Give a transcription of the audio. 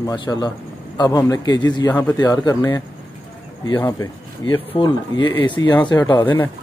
माशाल्लाह अब हमने केजीज यहाँ पे तैयार करने हैं। यहाँ पे ये फुल, ये एसी यहाँ से हटा देना है।